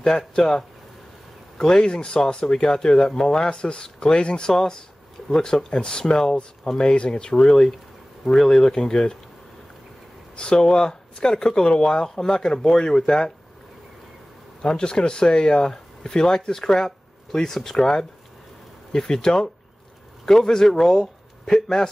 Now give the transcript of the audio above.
That glazing sauce that we got there, that molasses glazing sauce, looks and smells amazing. It's really, really looking good. So it's got to cook a little while. I'm not going to bore you with that. I'm just going to say, if you like this crap, please subscribe. If you don't, go visit Roll,